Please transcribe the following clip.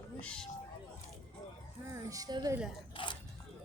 Ha, işte böyle.